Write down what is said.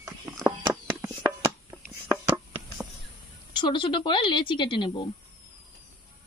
ছোট ছোট করে লেচি কেটে নেব।